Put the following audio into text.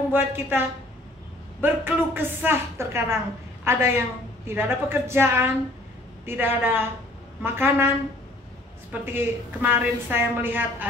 Membuat kita berkeluh kesah terkadang. Ada yang tidak ada pekerjaan, tidak ada makanan. Seperti kemarin saya melihat.